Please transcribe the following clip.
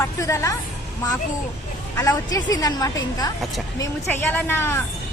పట్టుదల మాకు అలా వచ్చేసింది అనమాట. ఇంకా మేము చెయ్యాలన్న.